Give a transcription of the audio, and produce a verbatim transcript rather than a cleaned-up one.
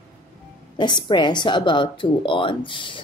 Espresso, about two ounce.